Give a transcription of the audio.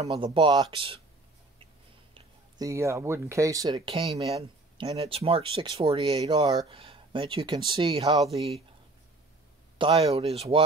Of the box, the wooden case that it came in, and it's marked 648R, but you can see how the diode is